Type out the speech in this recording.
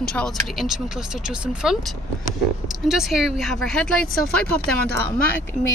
Controls for the instrument cluster just in front. And just here we have our headlights, so if I pop them onto automatic, it